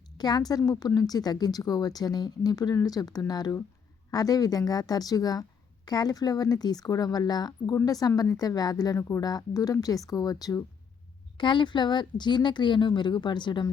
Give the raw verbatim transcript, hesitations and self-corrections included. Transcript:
Cancer ముప్పు నుంచి తగ్గించుకోవచ్చని నిపుణులు చెబుతున్నారు. అదేవిధంగా తరచుగా కాలీఫ్లవర్ని తీసుకోవడం వల్ల గుండె సంబంధిత వ్యాధులను కూడా దూరం చేసుకోవచ్చు. కాలీఫ్లవర్ జీర్ణక్రియను మెరుగుపరచడం.